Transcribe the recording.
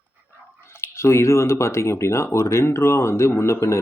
So இது வந்து பார்த்திங்க அப்படின்னா ஒரு 2 ரூபா வந்து முன்ன பின்ன.